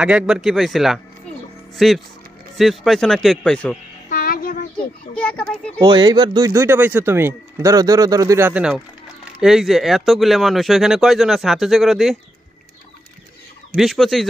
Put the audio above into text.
আগে একবার কি পাইছিলা? চিপস। চিপস পাইছো না কেক পাইছো? ও এইবার দুইটা পাইছো তুমি। ধরো ধরো ধরো, দুইটা হাতে নাও। এই যে এতগুলো মানুষ, ওইখানে কয়জন আছে? হাতে করে দি। 20-25।